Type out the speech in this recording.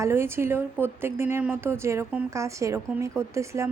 ভালোই ছিল, প্রত্যেক দিনের মতো যেরকম কাজ সেরকমই করতেছিলাম।